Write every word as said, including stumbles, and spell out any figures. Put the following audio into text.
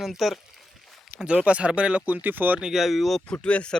नंतर जवळपास हरभऱ्याला कोणती फवारणी घ्यावी व फुटवे सर.